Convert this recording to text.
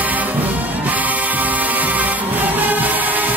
(no speech)